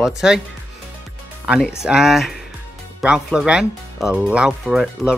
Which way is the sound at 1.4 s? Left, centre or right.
Centre.